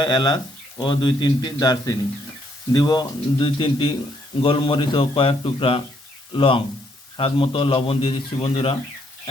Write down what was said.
এলাচ ও 2-3টি দারচিনি। দিব 2-3টি গোলমরিচ ও কয়েক টুকরা লং। স্বাদ মতো লবণ দিয়ে দিচ্ছি বন্ধুরা।